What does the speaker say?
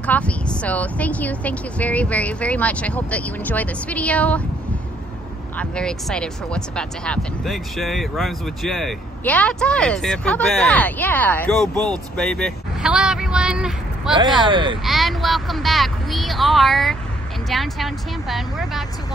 Coffee. So thank you very, very, very much. I hope that you enjoy this video. I'm very excited for what's about to happen. Thanks, Shay. It rhymes with J. Yeah, it does. How about that? Yeah. Go Bolts, baby. Hello, everyone. Welcome. Hey. And welcome back. We are in downtown Tampa, and we're about to